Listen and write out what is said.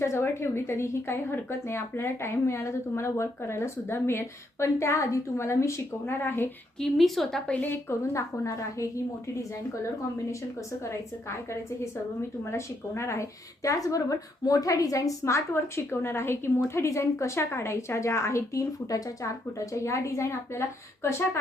जवळ ठेवली तरीही काही हरकत नाही. आपल्याला टाईम मिळाला तर तुम्हाला वर्क करायला सुद्धा मिळेल. पण त्याआधी तुम्हाला मी शिकवणार आहे की मी स्वतः पहिले एक करून दाखवणार आहे. ही मोठी design, colour combination कसं करायचं, काय करायचं, हे सर्व मी तुम्हाला शिकवणार आहे. त्याचबरोबर मोठ्या design smart work शिकवणार आहे की मोठ्या डिझाईन कशा काढायच्या, ज्या आहे 3 फुटाच्या, 4 फुटाच्या, या डिझाईन आपल्याला कशा.